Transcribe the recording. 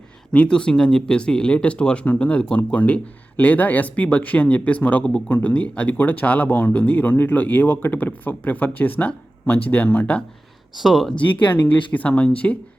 నీతూ సింగ్ అని చెప్పేసి latest version ఉంటుంది, అది కొనుక్కోండి. లేదా ఎస్పి బక్షి అని చెప్పేసి మరొక బుక్ ఉంటుంది, అది కూడా చాలా బాగుంటుంది. ఈ రెండిట్లో ఏ ఒక్కటి ప్రిఫర్ చేసినా మంచిదే అనమాట. So GK and ఇంగ్లీష్కి సంబంధించి.